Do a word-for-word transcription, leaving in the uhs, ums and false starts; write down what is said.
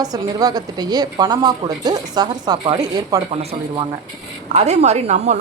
நிர்வாகத்திட்டயே பணமாக கொடுத்து சஹர் சாப்பாடு ஏற்பாடு பண்ண சொல்லிடுவாங்க. அதே மாதிரி நம்மளும்.